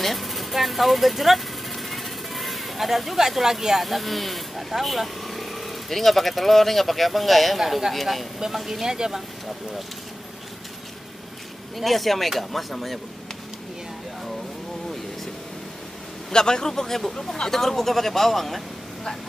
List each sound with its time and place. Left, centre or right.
0.0 s speech: centre
11.7 s speech: centre
16.3 s speech: centre